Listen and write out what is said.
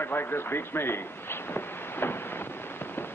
Like this beats me.